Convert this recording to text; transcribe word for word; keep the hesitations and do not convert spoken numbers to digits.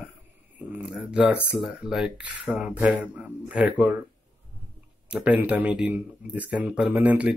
Drugs like uh, Vacor, pentamidine, this can permanently.